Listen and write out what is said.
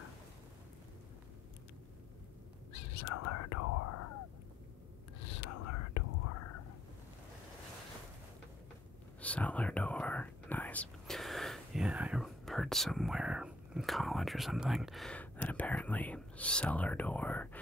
Cellar door. Cellar door. Cellar door. Nice. Yeah, I heard somewhere in college or something that apparently cellar door.